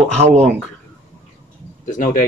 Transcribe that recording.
How long? There's no date.